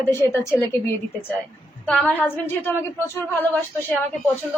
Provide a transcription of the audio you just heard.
সে তার ছেলেকে বিয়ে দিতে চায়। তো আমার হাজবেন্ড যেহেতু আমাকে প্রচুর ভালোবাসতো, সে আমাকে পছন্দ।